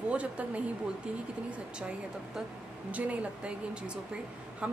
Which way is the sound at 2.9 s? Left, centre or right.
Centre.